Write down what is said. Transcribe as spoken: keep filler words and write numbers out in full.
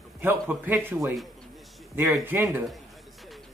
Help perpetuate their agenda.